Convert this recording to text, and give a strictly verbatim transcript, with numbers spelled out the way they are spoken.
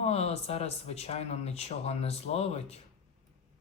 Зараз, звичайно, нічого не зловить.